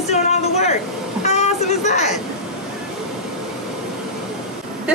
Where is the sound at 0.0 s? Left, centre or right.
Centre.